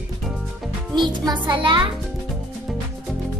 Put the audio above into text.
Meat masala.